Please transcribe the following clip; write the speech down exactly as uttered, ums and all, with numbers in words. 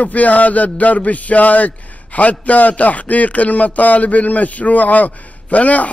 في هذا الدرب الشائك حتى تحقيق المطالب المشروعة. فلا.